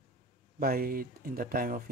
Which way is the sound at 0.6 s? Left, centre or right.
Right.